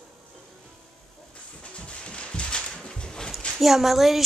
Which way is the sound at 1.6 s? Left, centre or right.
Left.